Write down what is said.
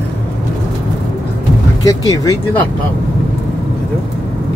Aqui é quem vem de Natal, entendeu?